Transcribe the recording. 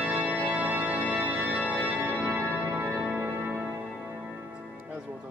Ez volt.